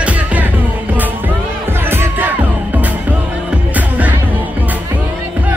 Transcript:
Get that. Gotta get that.